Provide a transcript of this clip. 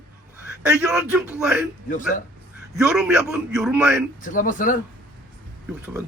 Ekrana çift tıklayın. Yoksa Yorum yapın, yorumlayın. tıklamasalar Yoksa ben